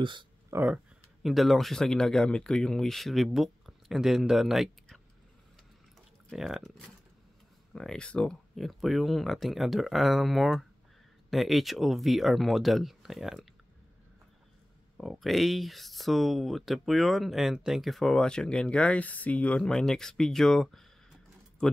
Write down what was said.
Or in the long shoes na ginagamit ko yung Wish Reebok and then the Nike. Ayan. Nice. So, yun po yung ating Under Armour na HOVR model. Ayan. Okay. So, ito po yun. And thank you for watching again, guys. See you on my next video.